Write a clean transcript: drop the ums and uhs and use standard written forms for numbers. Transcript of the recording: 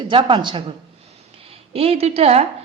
Japan সাগর। এই দুইটা।